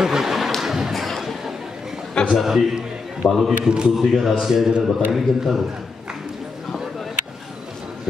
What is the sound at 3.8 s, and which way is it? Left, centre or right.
Speech, centre.